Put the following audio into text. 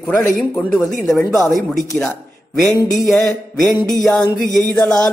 குறளையும் கொண்டு வந்து இந்த வெண்பாவை முடிக்கிறார். வேண்டிய வேண்டியாங்கு எய்தலால்.